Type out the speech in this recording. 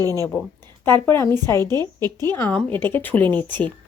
নেব। তারপর আমি সাইডে একটি আম এটাকে ছুলে নিচ্ছি।